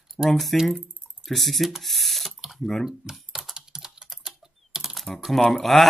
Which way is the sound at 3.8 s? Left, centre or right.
Centre.